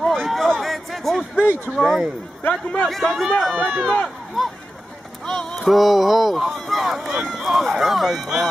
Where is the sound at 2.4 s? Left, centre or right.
Left.